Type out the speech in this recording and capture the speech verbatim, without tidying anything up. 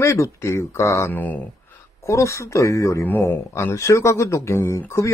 めるっていうか、あの、殺すというよりも、あの、収穫時に首